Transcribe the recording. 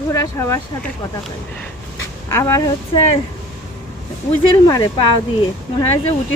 ঘোড়া সবার সাথে কথা কয়। আবার হচ্ছে উজিল মারে পা দিয়ে, মনে হয় যে উঠে।